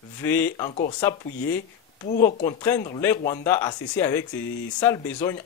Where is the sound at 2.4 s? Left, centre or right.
Centre.